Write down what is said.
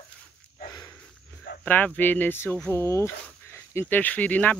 Pra ver, né, se eu vou interferir na